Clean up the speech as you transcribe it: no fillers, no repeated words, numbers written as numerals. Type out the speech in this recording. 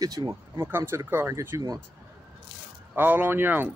Get you one. I'm going to come to the car and get you one. All on your own.